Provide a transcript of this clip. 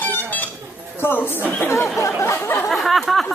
Close.